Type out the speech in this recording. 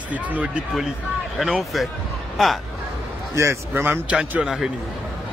State na odi police ɛno ho fɛ. Ah, yes, bɛma mi twa nkyerɛ na ahwɛ ne yie.